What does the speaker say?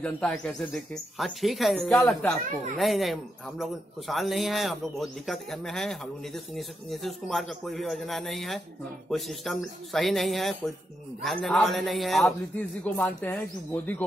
जनता है कैसे देखे? हाँ ठीक है। क्या लगता है आपको? नहीं, हम लोग खुशहाल नहीं है, हम लोग बहुत दिक्कत में हैं। हम लोग नीतीश कुमार का कोई भी योजना नहीं है, कोई सिस्टम सही नहीं है, कोई ध्यान देने वाले नहीं है। आप नीतीश जी को मानते हैं कि मोदी को?